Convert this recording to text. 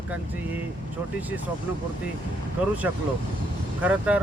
ही छोटीशी स्वप्नपूर्ती करू शकलो. खरं तर.